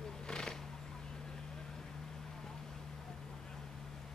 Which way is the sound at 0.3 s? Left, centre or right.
Left.